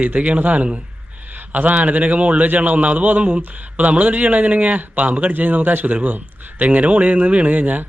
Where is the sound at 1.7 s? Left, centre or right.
Right.